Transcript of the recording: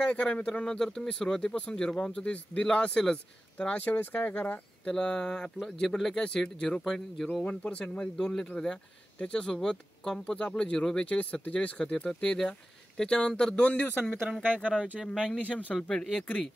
काय करा मित्रांनो, जर तुम्ही सुरुवातीपासून 052 34 दिला असेलच तर अशा वेळेस काय करा, त्याला आपलं जिब्रेलिक ॲसिड 0.01%मध्ये 2 लिटर द्या. त्याच्यासोबत कॉम्पोचं आपलं 04247 खत येतं ते द्या. त्याच्यानंतर 2 दिवसांनी मित्रांनो काय करायचे, मॅग्नेशियम सल्फेट एकरी.